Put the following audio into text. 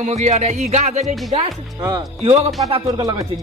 मोगी अरे ई गाछ देखै छी गाछ? हां। इहो के पत्ता तोड़ के लगै छै।